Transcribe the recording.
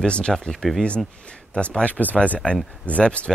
Wissenschaftlich bewiesen, dass beispielsweise ein Selbstwert.